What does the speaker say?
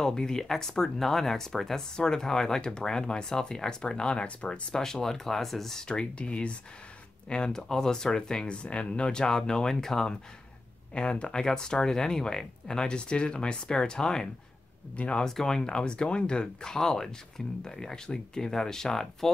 Be the expert non-expert. That's sort of how I like to brand myself, the expert non-expert. Special ed classes, straight D's, and all those sort of things, and no job, no income. And I got started anyway, and I just did it in my spare time. You know, I was going to college. I actually gave that a shot.